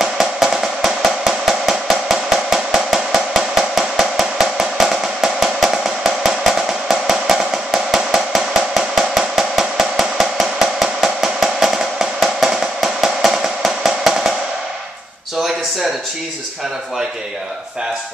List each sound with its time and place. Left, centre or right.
0.0 s drum: centre